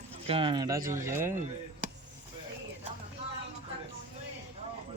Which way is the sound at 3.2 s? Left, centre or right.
Right.